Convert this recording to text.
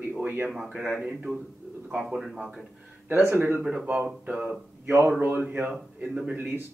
The OEM market and into the component market. Tell us a little bit about your role here in the Middle East.